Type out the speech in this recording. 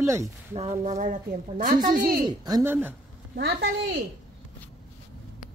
Ahí. No, no me da tiempo. Sí. Anda, anda. Natalie.